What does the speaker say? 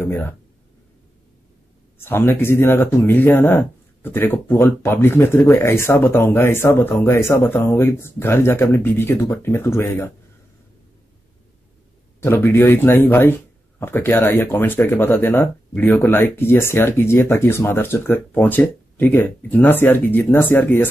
मेरा। सामने किसी दिन अगर तू मिल गया ना तो तेरे को पूरा पब्लिक में तेरे को ऐसा बताऊंगा, ऐसा बताऊंगा, ऐसा बताऊंगा कि घर जाकर अपनी बीबी के दुपट्टे में तू रोएगा। चलो वीडियो इतना ही भाई, आपका क्या राय है कमेंट्स करके बता देना। वीडियो को लाइक कीजिए, शेयर कीजिए ताकि उस मादरचोद तक पहुंचे, ठीक है। इतना शेयर कीजिए, इतना शेयर कीजिए।